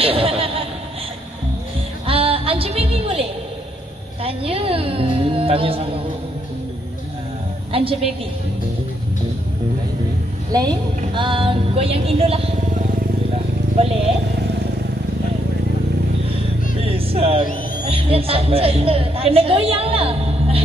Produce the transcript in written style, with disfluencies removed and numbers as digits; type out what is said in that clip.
Anja Baby boleh? Tanya. Tanya sama. Anja Baby. Lain? Goyang Indo lah. Boleh eh? Bisa. Dia takut tu. Kena goyang lah.